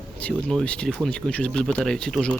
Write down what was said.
Ці одної з телефони, тільки щось без батареї. Ці теж.